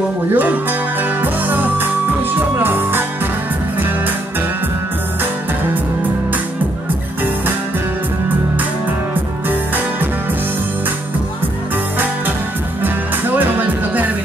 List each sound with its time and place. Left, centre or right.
0.3 s music: right
9.5 s music: right
12.8 s music: right